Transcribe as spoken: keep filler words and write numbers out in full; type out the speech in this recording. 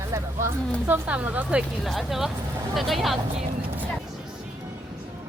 อะไรแบบว่าส้มตำเราก็เคยกินแล้วใช่ปะแต่ก็อยากกิน。